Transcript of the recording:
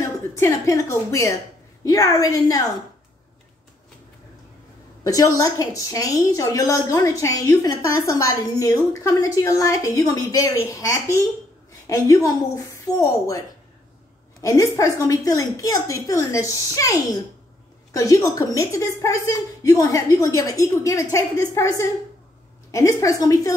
Ten of Pentacles with. You already know. But your luck had changed, or your luck gonna change. You finna find somebody new coming into your life, and you're gonna be very happy, and you're gonna move forward. And this person gonna be feeling guilty, feeling ashamed. Because you're gonna commit to this person. You're gonna help, you're gonna give an equal give and take for this person. And this person gonna be feeling